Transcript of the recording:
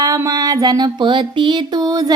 माझा न पती तुझा.